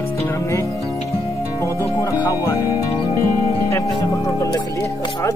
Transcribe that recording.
इसके अंदर हमने पौधों को रखा हुआ है टेम्परेचर कंट्रोल करने के लिए। और आज।